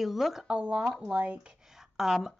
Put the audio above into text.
Look a lot like